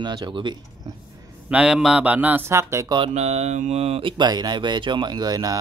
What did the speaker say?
Chào quý vị. Nay em bán xác cái con X7 này về cho mọi người là.